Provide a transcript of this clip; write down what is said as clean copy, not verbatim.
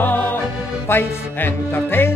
Fife entertainment.